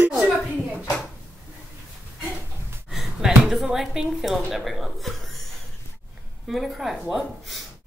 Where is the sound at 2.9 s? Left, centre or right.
Centre.